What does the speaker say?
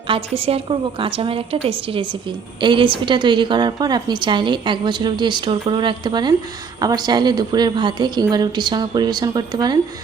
আজকে শেয়ার করব কাঁচা আমের একটা টেস্টি রেসিপি। এই রেসিপিটা তৈরি করার পর আপনি চাইলেই এক বছর অবধি স্টোর করেও রাখতে পারেন, আবার চাইলে দুপুরের ভাতে কিংবা রুটির সঙ্গে পরিবেশন করতে পারেন।